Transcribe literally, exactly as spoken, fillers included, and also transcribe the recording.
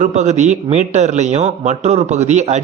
ஒரு பகுதி மீட்டர்லையும் மற்றொரு பகுதி அடி.